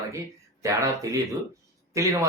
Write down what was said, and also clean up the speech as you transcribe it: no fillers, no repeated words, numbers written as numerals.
తేడా తెలియదు. తెలియని.